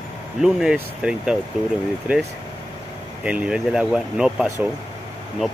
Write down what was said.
Lunes 30 de octubre de 2003, el nivel del agua no pasó.